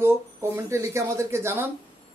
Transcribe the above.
কমেন্টে লিখে আমাদেরকে জানান।